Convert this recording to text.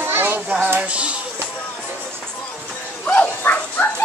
Oh gosh.